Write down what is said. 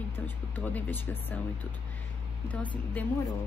Então, tipo, toda a investigação e tudo. Então, assim, demorou.